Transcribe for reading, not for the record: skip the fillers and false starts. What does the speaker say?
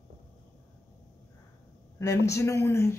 냄새는.